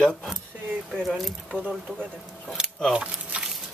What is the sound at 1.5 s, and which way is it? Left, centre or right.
Speech, right.